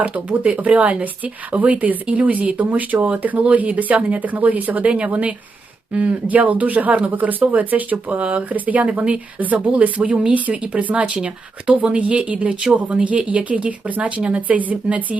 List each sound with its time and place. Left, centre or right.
0.0 s speech: right